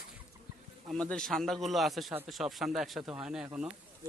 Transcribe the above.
আমাদের সান্ডাগুলো আছে সাথে, সব সান্ডা একসাথে হয় না এখনো।